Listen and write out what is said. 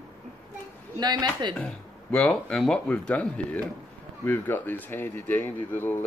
No method. Well, and what we've done here, we've got these handy dandy little.